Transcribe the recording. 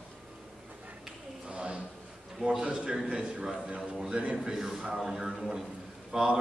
All right. Lord, touch Terry Casey right now, Lord. Let him feel your power and your anointing. Father,